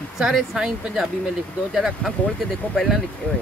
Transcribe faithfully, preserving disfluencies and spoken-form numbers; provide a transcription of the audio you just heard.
सारे साइन पंजाबी में लिख दो, जरा अक्खां खोल के देखो, पहला लिखे हुए।